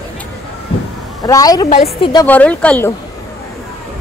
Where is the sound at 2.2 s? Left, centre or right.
Centre.